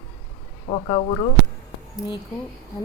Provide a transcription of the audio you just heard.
ఒక ఊరు. మీకు.